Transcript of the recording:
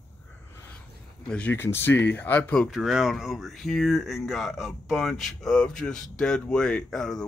As you can see, I poked around over here and got a bunch of just dead weight out of the